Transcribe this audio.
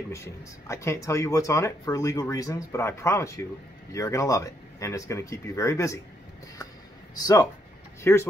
Machines. I can't tell you what's on it for legal reasons, but I promise you, you're gonna love it, and it's gonna keep you very busy. So, here's